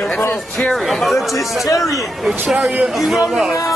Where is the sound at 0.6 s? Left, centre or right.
Centre.